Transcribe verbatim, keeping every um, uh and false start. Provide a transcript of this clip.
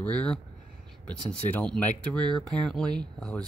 Rear, but since they don't make the rear apparently, I was